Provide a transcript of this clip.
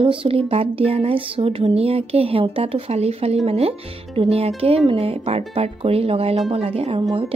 চুলি বাদ দিয়া নাই। চ' ধুনীয়াকৈ সেউতাটো ফালি ফালি মানে ধুনীয়াকৈ মানে পাৰ্ট পাৰ্ট কৰি লগাই ল'ব লাগে আৰু ময়ো।